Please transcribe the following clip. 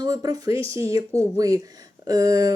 Нової професії, яку ви